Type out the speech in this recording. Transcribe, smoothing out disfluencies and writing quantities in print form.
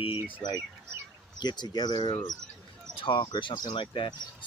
Like get together or talk or something like that.